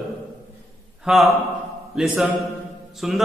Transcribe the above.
हा लेसन सुंदर.